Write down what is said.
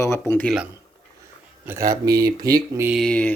มาปรุงทีหลัง นะครับ มีพริกมี